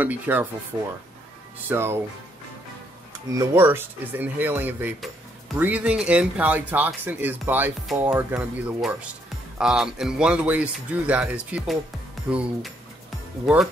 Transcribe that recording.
To be careful for. So, and the worst is inhaling a vapor. Breathing in palytoxin is by far going to be the worst. And one of the ways to do that is people who work